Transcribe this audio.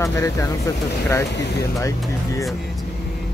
मेरे चैनल को सब्सक्राइब कीजिए, लाइक कीजिए।